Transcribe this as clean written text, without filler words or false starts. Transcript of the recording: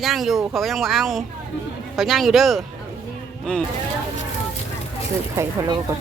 ย่างอยู่เขายังว่าเอา เขาย่างอยู่เด้อ ซื้อไข่พะโล้ก่อน.